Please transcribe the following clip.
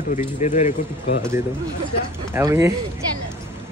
थोड़ी सी दे दो, मेरे को टिक्का दे दो। अब ये। चलो।